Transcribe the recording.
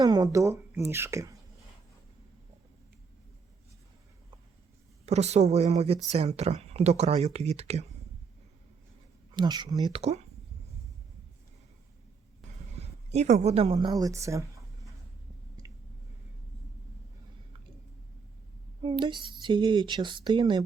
До ніжки. Просовуємо від центра до краю квітки нашу нитку і виводимо на лице. Десь з цієї частини.